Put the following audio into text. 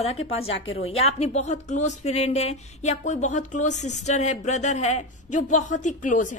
के पास जाके रोए, या अपनी बहुत क्लोज फ्रेंड है या कोई बहुत क्लोज सिस्टर है, ब्रदर है जो बहुत ही क्लोज है।